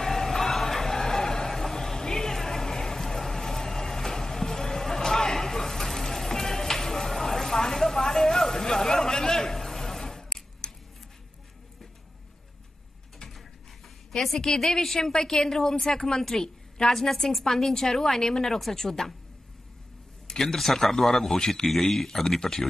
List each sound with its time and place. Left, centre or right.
0.0 s a sound: centre
14.1 s a woman's voice: centre
20.2 s a woman's voice: centre